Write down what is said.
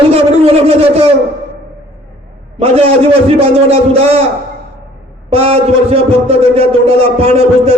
तालुका म्हणून ओळखलं जातं. माझ्या आदिवासी बांधवांना सुद्धा 5 वर्ष फक्त त्यांच्या तोंडाला पानं पुसण्या.